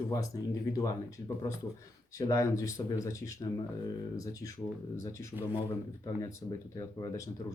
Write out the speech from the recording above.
Własnej, indywidualnej, czyli po prostu siadając gdzieś sobie w zaciszu domowym, wypełniać sobie tutaj, odpowiadać na te różne